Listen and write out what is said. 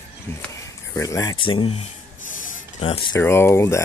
Relaxing after all the